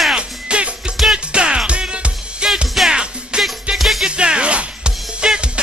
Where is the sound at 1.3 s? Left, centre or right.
Centre.